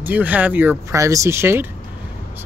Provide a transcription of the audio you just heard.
You do have your privacy shade.